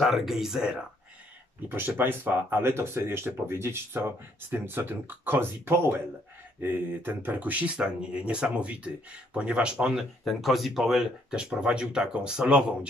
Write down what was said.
Stargazera. I proszę Państwa, ale to chcę jeszcze powiedzieć, co z tym, co ten Cozy Powell, ten perkusista niesamowity, ponieważ on, ten Cozy Powell, też prowadził taką solową